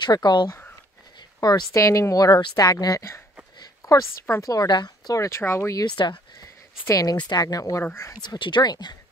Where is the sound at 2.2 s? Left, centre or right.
Left.